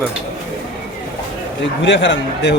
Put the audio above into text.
এই ঘুরে খারান দেহ।